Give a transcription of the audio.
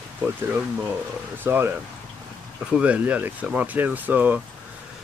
På ett rum och sa det. Jag får välja liksom. Antingen så.